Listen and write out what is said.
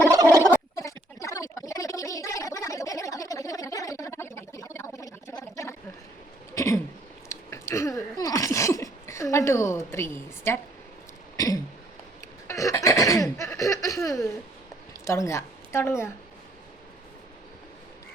1 2 3 start. തുടങ്ങുക. തുടങ്ങുക.